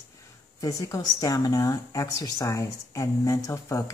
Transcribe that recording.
Physical stamina, exercise, and mental focus.